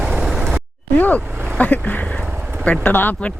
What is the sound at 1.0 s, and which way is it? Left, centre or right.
Vehicle, left.